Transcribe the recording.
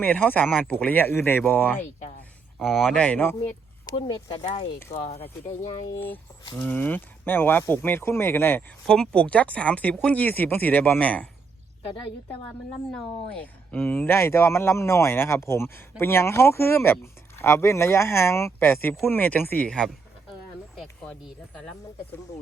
เมตรเราสามารถปลูกระยะอื่นได้บ่ ได้จ้ะ อ๋อได้เนาะ เม็ดคูณเม็ดก็ได้ก็สิได้ใหญ่ อืมแม่บอกว่าปลูกเมตรคูณเมตรก็ได้ ผมปลูกจัก30คูณ20จังซี่ได้บ่แม่ ก็ได้อยู่แต่ว่ามันลำน้อยค่ะ อืมได้แต่ว่ามันลำน้อยนะครับผมเป็นหยังเฮาคือแบบเว้นระยะห่าง80คูณเมตรจังซี่ครับ เออมันแตกกอดีแล้วก็ลำมันก็สมบูรณ์